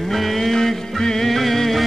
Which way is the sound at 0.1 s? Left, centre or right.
Centre.